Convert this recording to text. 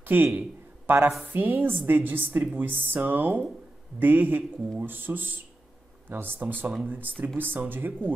Que, para fins de distribuição de recursos, nós estamos falando de distribuição de recursos.